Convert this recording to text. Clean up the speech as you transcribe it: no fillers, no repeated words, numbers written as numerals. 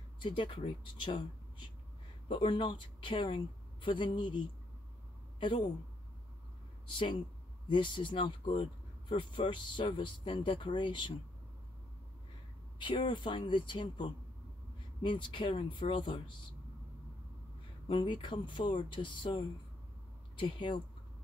To decorate the church, but we're not caring for the needy at all, saying this is not good for first service, then decoration. Purifying the temple means caring for others. When we come forward to serve, to help,